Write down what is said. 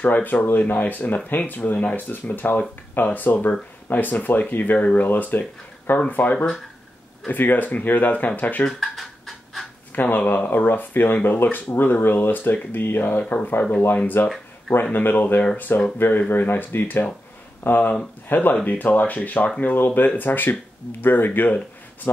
Stripes are really nice, and the paint's really nice. This metallic silver, nice and flaky, very realistic. Carbon fiber, if you guys can hear that, it's kind of textured. It's kind of a rough feeling, but it looks really realistic. The carbon fiber lines up right in the middle there, so very, very nice detail. Headlight detail actually shocked me a little bit. It's actually very good. It's